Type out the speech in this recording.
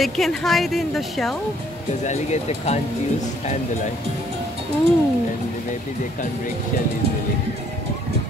They can hide in the shell? Because alligator can't use hand like. Ooh. And maybe they can't break shell easily.